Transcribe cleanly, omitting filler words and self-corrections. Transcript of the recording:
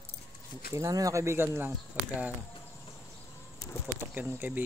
Tingnan nyo na kaibigan lang pagka puputok yan kaibigan.